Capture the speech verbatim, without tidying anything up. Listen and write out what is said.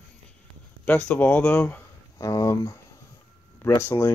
Best of all, though, um, wrestling.